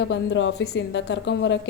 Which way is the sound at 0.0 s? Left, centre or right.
Left.